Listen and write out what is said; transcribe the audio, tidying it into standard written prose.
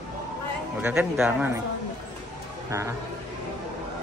Magaganda, mami. Ah.